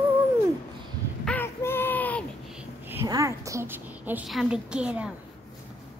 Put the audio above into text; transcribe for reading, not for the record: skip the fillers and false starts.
Arkman! Alright, kids, it's time to get him.